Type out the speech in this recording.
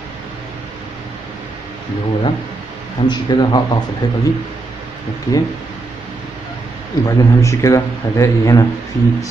اللي هو ده. همشي كده هقطع في الحيطة دي، okay، وبعدين همشي كده هلاقي هنا في.